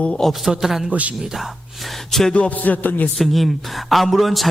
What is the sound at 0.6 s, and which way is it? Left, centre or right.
Speech, centre.